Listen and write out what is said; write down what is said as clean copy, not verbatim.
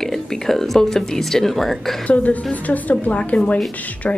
it because both of these didn't work. So this is just a black and white stripe.